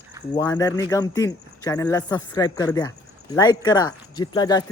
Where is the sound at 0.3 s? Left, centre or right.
Centre.